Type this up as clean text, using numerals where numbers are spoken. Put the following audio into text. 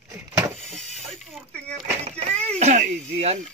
Ay, purting yan, AJ! Easy yan.